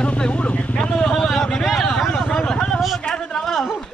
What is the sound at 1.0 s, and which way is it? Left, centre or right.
Vehicle, centre.